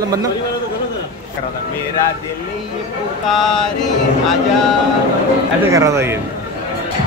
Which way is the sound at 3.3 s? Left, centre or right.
Centre.